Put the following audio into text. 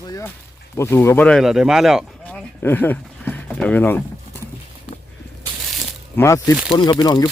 บ่สู้ก็บ่ได้ล่ะได้มาแล้ว เอาพี่น้อง มา10 คนครับพี่น้องอยู่